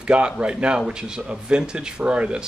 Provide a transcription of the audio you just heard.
Got right now, which is a vintage Ferrari that's